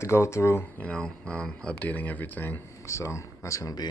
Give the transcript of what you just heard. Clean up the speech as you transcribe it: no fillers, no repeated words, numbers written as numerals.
To go through, updating everything. So that's going to be.